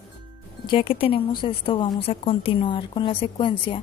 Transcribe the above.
Ya que tenemos esto, vamos a continuar con la secuencia.